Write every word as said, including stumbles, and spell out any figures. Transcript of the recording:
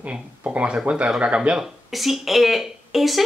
Un poco más de cuenta de lo que ha cambiado. Sí, eh, ese.